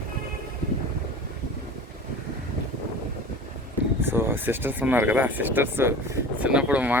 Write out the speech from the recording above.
so sisters ఉన్నారు కదా, sisters చిన్నప్పుడు మా